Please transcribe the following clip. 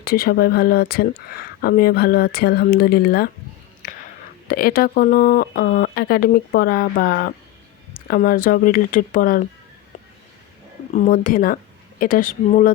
সবাই ভালো আছেন, আমিও ভালো আছি আলহামদুলিল্লাহ। তো এটা কোনো একাডেমিক পড়া বা আমার জব রিলেটেড পড়ার মধ্যে না, এটা মূলত।